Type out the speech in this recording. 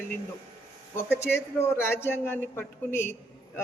వెళ్ళిందో, ఒక చేతిలో రాజ్యాంగాన్ని పట్టుకుని.